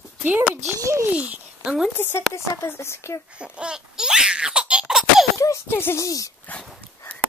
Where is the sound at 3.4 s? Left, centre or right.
Centre.